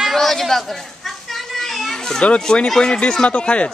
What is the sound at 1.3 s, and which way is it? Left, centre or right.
Children playing, centre.